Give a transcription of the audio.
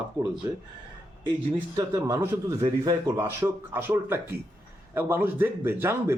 করেছে, এই জিনিসটাতে মানুষ অন্তত ভেরিফাই করবে আসলটা কি, এবং মানুষ দেখবে, জানবে।